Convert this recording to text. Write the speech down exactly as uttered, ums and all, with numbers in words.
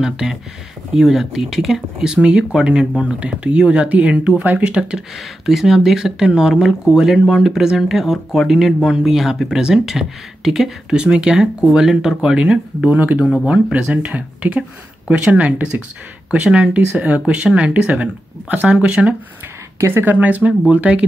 बनाते हैं, ये हो जाती है, ठीक है। इसमें ये कोऑर्डिनेट बॉन्ड होते हैं, तो ये हो जाती है N two O five की स्ट्रक्चर। तो इसमें आप देख सकते हैं normal covalent bond present है और कोऑर्डिनेट बॉन्ड भी यहाँ पे प्रेजेंट है, ठीक है। तो इसमें क्या है, कोवेलेंट और कोऑर्डिनेट दोनों के दोनों बॉन्ड प्रेजेंट है, ठीक है। Question ninety six, question ninety question ninety seven आसान क्वेश्चन है, कैसे करना है इसमें, बोलता है कि।